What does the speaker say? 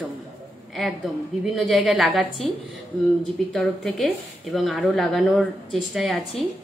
একদম বিভিন্ন জায়গায় লাগাচ্ছি জিপির তরফ থেকে এবং আরও লাগানোর চেষ্টায় আছি।